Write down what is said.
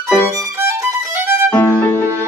(no speech)